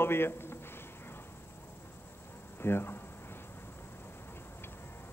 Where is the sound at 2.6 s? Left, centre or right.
Left.